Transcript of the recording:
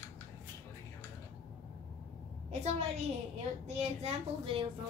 It's already, the example video is.